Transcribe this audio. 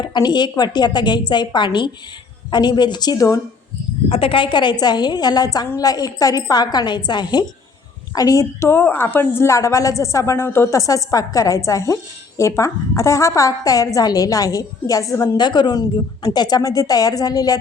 आणि एक वाटी आता घ्यायचं आहे पाणी आणि वेलची 2. आता काय करायचं आहे, याला चांगला एक तारी पाक आणायचा आहे आणि तो आपण लाडवाला जसा बनवतो तसाच पाक करायचा आहे. हे पहा, आता हा पाक तयार झालेला आहे. गॅस बंद करून घेऊ आणि त्याच्यामध्ये तयार झालेल्या.